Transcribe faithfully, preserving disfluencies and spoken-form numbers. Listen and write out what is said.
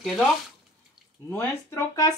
Quedó nuestro.